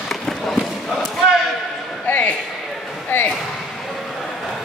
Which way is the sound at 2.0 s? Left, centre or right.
Left.